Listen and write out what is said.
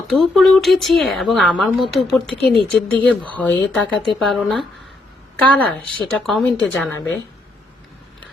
উপরে উঠেছি এবং আমার মতো উপর থেকে নিচের দিকে ভয়ে তাকাতে পারো না কারা, সেটা কমেন্টে জানাবে।